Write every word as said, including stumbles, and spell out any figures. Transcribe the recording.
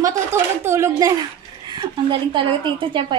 Matutulog-tulog na. Ang galing talaga, Tita Chapa.